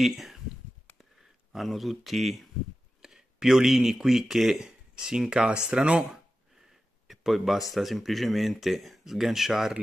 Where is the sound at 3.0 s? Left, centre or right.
Centre.